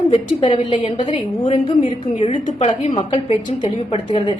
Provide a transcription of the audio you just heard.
வெற்றி பெறவில்லை என்பதனை ஊரெங்கும் இருக்கும் எழுத்து பலகையும் மக்கள் பேச்சும் தெளிவுபடுத்துகிறது.